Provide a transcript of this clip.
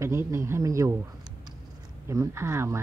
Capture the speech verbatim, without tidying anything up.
ไปนิดนึงให้มันอยู่ เดี๋ยวมันอ้าออกมา